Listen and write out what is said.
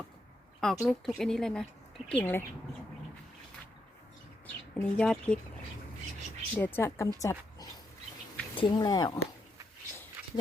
ออกลูกทุกอันนี้เลยนะ ทุกกิ่งเลย อันนี้ยอดพริก เดี๋ยวจะกำจัด ทิ้งแล้ว